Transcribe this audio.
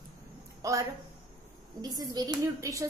और this is very nutritious.